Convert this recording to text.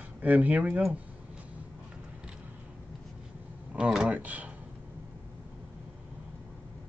And here we go. All right.